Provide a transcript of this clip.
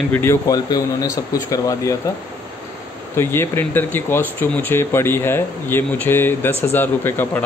Video call पे उन्होंने सब कुछ करवा दिया था। तो ये प्रिंटर की कॉस्ट जो मुझे पड़ी है, ये मुझे 10,000 रुपये का पड़ा।